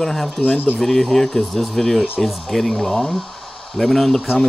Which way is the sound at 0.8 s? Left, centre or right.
Centre.